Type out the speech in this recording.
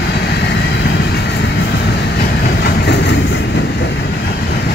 (no speech)